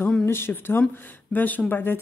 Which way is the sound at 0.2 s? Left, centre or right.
Left.